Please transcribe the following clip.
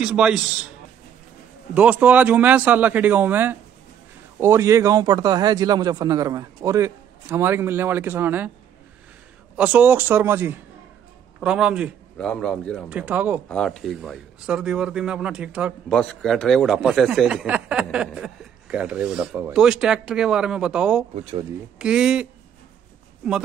22। दोस्तों आज हूं मैं सालाखेड़ी गांव में और ये गांव पड़ता है जिला मुजफ्फरनगर में और हमारे मिलने वाले किसान हैं अशोक शर्मा जी। राम राम जी। राम राम जी। राम। ठीक ठाक हो? हाँ ठीक भाई। सर्दी वर्दी में अपना ठीक ठाक? बस कट रहे बुढ़ापा से काट रहे बुढ़ापा भाई। तो इस ट्रैक्टर के बारे में बताओ। पूछो जी। कि मतलब।